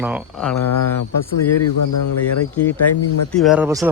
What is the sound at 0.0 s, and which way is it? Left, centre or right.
Speech, centre.